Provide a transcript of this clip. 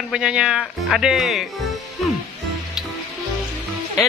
Punyanya Ade.